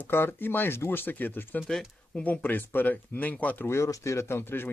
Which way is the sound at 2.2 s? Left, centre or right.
Left.